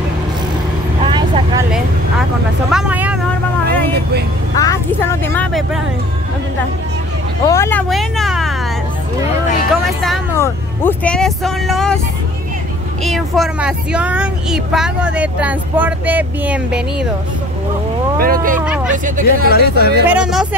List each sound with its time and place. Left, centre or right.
1.1 s vehicle: centre
2.7 s vehicle: centre
3.6 s vehicle: right
4.6 s speech: centre
7.4 s speech: centre
10.0 s speech: centre
13.0 s speech: centre
18.2 s speech: right
19.5 s speech: left
20.1 s speech: centre